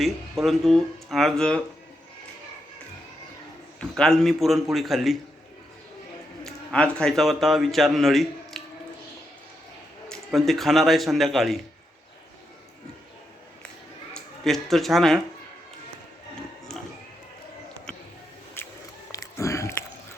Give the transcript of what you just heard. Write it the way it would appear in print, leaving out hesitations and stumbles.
परंतु आज काल मी पुरणपोळी खाल्ली, आज खायचा होता विचार नळी, पण ते खाणार आहे संध्याकाळी. टेस्ट तर छान आहे.